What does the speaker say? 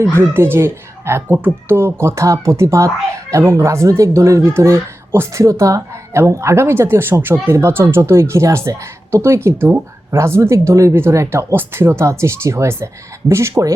বিরুদ্ধে যে কটূক্ত কথা, প্রতিবাদ এবং রাজনৈতিক দলের ভিতরে অস্থিরতা এবং আগামী জাতীয় সংসদ নির্বাচন যতই ঘিরে আসছে ততই কিন্তু রাজনৈতিক দলের ভিতরে একটা অস্থিরতা সৃষ্টি হয়েছে। বিশেষ করে।